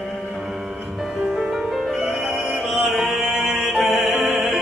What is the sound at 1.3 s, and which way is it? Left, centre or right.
Music, centre.